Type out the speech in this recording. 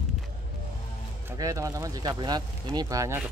Oke teman-teman, jika berminat, ini bahannya.